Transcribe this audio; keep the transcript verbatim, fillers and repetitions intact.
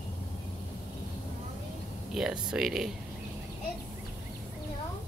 Yes, sweetie. It's snow.